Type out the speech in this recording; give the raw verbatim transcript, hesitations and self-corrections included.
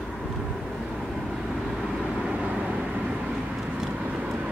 (no speech)